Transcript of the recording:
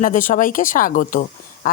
আপনাদের সবাইকে স্বাগত।